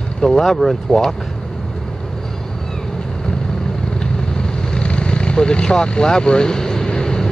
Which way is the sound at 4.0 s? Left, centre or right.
Left.